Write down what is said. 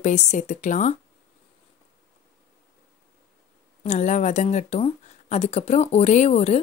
Paste சேர்த்துக்கலாம். நல்லா வதங்கட்டும். அதுக்கப்புறம் ஒரே ஒரு